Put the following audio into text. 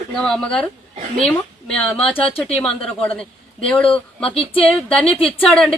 మా అమ్మగారు, మేము మా చర్చ్ టీం అందరూ కూడా దేవుడు మాకు ఇచ్చే ధన్యత ఇచ్చాడండి.